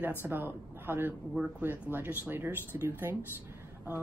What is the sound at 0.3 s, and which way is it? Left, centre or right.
A woman's voice, right.